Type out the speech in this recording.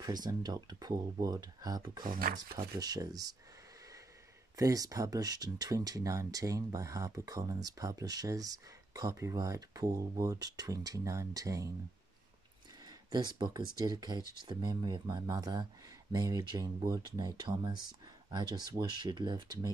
Prison, Dr. Paul Wood, HarperCollins Publishers. First published in 2019 by HarperCollins Publishers, copyright Paul Wood, 2019. This book is dedicated to the memory of my mother, Mary Jean Wood, née Thomas. I just wish you'd lived to meet.